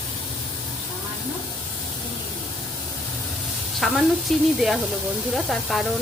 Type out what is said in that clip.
সামান্য চিনি দেওয়া হলো বন্ধুরা, তার কারণ।